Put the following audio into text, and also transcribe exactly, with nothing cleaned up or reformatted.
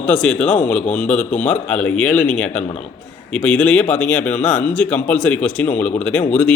மொத்தம் சேர்த்து தான் உங்களுக்கு ஒன்பது டூ மார்க். அதில் ஏழு நீங்கள் அட்டன் பண்ணணும். இப்போ இதுலேயே பார்த்தீங்க அப்படின்னா அஞ்சு கம்பல்சரி கொஸ்டின் உங்களுக்கு கொடுத்துட்டேன். உறுதி.